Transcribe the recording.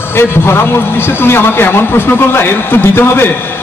এই ভরা মজলিসে তুমি আমাকে এমন প্রশ্ন করলা, এর উত্তর দিতে হবে।